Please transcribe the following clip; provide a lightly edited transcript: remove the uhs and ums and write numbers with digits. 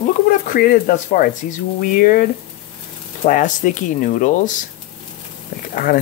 Look at what I've created thus far. It's these weird plasticky noodles. Like,